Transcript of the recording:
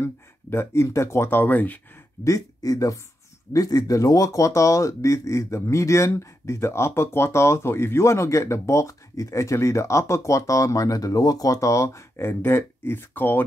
The interquartile range. This is the lower quartile, this is the median, this is the upper quartile. So if you want to get the box, it's actually the upper quartile minus the lower quartile, and that is called